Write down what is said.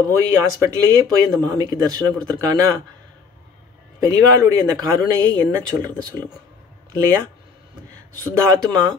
போய் ஹாஸ்பிட்டல்லையே போய் அந்த மாமிக்கு தரிசனம் கொடுத்துருக்கானா. பெரியவாளுடைய அந்த கருணையை என்ன சொல்கிறது சொல்லுங்க இல்லையா? சுத்தாத்துமா.